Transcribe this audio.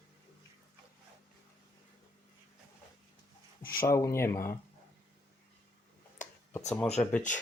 Szału nie ma. Bo co może być?